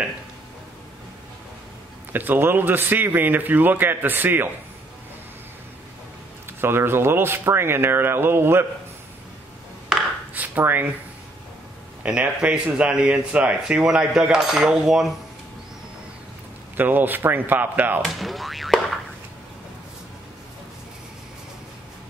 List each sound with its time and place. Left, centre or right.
2.1 s a man's voice: right
6.6 s a man's voice: right
10.3 s a sound: right
12.0 s speech: centre
16.7 s a man's voice: right
18.0 s speech: centre